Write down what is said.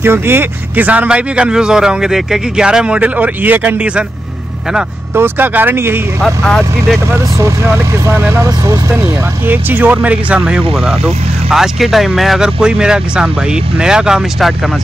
क्योंकि किसान भाई भी कंफ्यूज हो रहे होंगे देख के कि 11 मॉडल और ये कंडीशन है ना, तो उसका कारण यही है। और आज की डेट में तो सोचने वाले किसान है ना, वो सोचते नहीं है। बाकी एक चीज़ और मेरे किसान भाइयों को बता दो, आज के टाइम में अगर कोई मेरा किसान भाई नया काम स्टार्ट करना